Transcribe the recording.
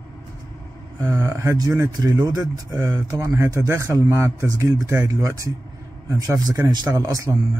Head unit reloaded. طبعا هيتداخل مع التسجيل بتاعي دلوقتي، أنا مش عارف إذا كان هيشتغل أصلا.